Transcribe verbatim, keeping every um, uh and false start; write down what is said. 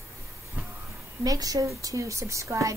Make sure to subscribe.